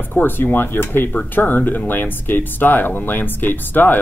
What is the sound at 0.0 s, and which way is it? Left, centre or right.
Speech, left.